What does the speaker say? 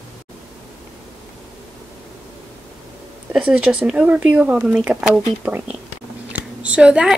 This is just an overview of all the makeup I will be bringing. So that